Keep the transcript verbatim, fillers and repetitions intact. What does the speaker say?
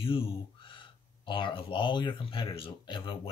You are, of all your competitors, ever.